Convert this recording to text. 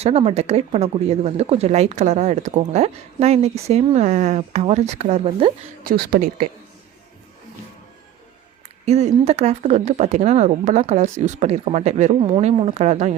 நம்ம டெக்கரேட் பண்ணக்கூடியது வந்து கொஞ்சம் லைட் கலராக எடுத்துக்கோங்க. நான் இன்றைக்கி same orange colour வந்து சூஸ் பண்ணியிருக்கேன். இந்த கிராஃப்ட்டுக்கு வந்து பார்த்திங்கன்னா நான் ரொம்பலாம் கலர்ஸ் யூஸ் பண்ணியிருக்க மாட்டேன். வெறும் மூணே மூணு கலர் தான்.